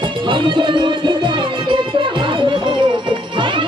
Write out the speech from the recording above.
हमको रूठ जाएंगे तो हाय।